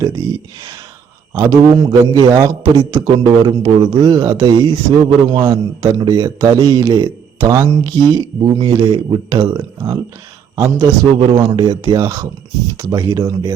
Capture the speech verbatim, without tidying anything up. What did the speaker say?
அதுவும் கங்கை ஆர்ப்பரித்து கொண்டு வரும்பொழுது அதை சிவபெருமான் தன்னுடைய தலையிலே தாங்கி பூமியிலே விட்டதனால் அந்த சிவபெருமானுடைய தியாகம், பகீரதனுடைய.